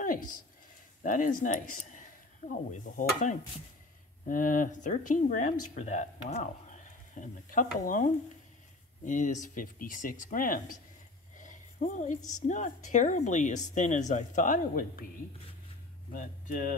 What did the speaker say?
Nice. That is nice. I'll weigh the whole thing. 13 grams for that. Wow. And the cup alone is 56 grams. Well, it's not terribly as thin as I thought it would be, but